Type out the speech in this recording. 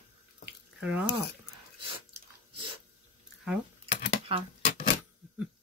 Sarap. Sarap. Ha.